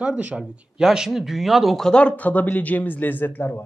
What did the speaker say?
Kardeş halbuki. Ya şimdi dünyada o kadar tadabileceğimiz lezzetler var.